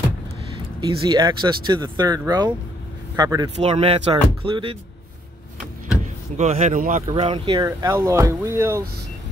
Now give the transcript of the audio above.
Easy access to the third row. Carpeted floor mats are included. We'll go ahead and walk around here. Alloy wheels.